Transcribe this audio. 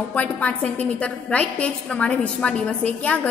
9.5 centimetre, right? તે જ પ્રમાણે 20મા દિવસે ક્યાં ગઈ?